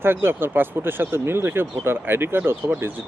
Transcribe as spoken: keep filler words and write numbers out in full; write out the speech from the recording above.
থাকবে আপনার পাসপোর্টের সাথে মিল রেখে voter ID card অথবা ডিজিটাল।